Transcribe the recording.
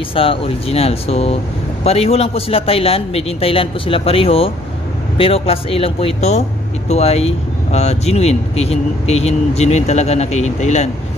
Sa original. So pareho lang po sila Thailand, made in Thailand po sila pareho. Pero class A lang po ito. Ito ay genuine, Keihin genuine talaga na Keihin Thailand.